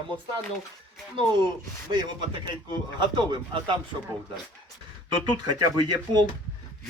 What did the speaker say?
Стану. Ну, ми його потихеньку готовимо, а там що Бог дасть. То тут хоча б є пол.